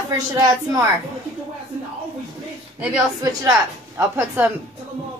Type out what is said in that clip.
Or should I add some more? Maybe I'll switch it up. I'll put some.